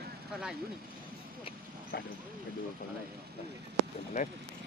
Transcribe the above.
ไปดูตรงนี้ เดี๋ยวนะ